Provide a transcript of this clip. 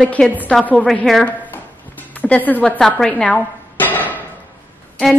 The kids' stuff over here. This is what's up right now. And